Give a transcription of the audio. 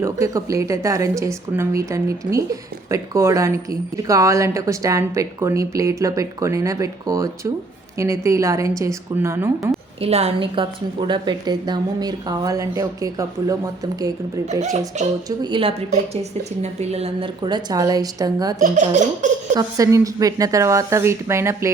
ఒక ప్లేట్ అయితే అరేంజ్ చేసుకున్నాం వీటన్నిటిని పెట్టుకోవడానికి. మీరు కావాలంటే ఒక స్టాండ్ పెట్టుకొని ప్లేట్లో పెట్టుకొని అయినా పెట్టుకోవచ్చు. నేనైతే ఇలా అరేంజ్ చేసుకున్నాను. ఇలా అన్ని కప్స్ని కూడా పెట్టేద్దాము. మీరు కావాలంటే ఒకే కప్పులో మొత్తం కేక్ను ప్రిపేర్ చేసుకోవచ్చు. ఇలా ప్రిపేర్ చేస్తే చిన్న పిల్లలందరూ కూడా చాలా ఇష్టంగా తింటారు. కప్స్ అన్ని పెట్టిన తర్వాత వీటిపైన ప్లేట్.